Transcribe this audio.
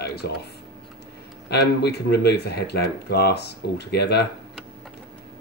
Those off. And we can remove the headlamp glass altogether.